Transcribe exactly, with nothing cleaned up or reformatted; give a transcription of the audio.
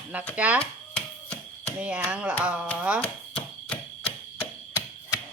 นะจ๊ะ นี่อังละอ๋อ